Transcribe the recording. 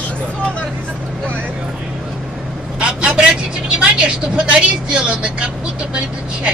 Обратите внимание, что фонари сделаны, как будто бы это чай.